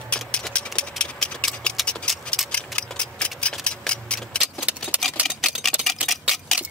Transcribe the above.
(no speech)